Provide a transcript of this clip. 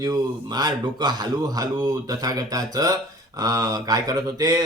मार डोकं हालू हालू तथागताचं काय करत होते?